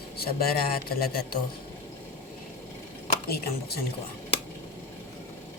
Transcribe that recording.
Sa baraha talaga to. Wait lang, buksan ko ah.